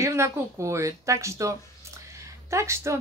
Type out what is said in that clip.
Активно кукует. Так что.